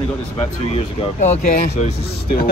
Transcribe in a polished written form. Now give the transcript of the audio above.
We got this about 2 years ago. Okay. So this is still.